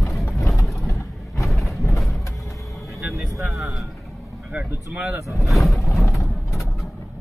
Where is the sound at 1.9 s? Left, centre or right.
Centre.